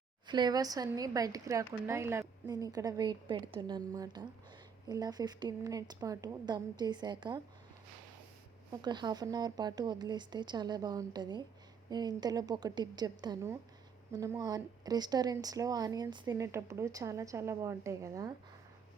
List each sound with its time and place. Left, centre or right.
0.3 s speech: centre
8.7 s speech: centre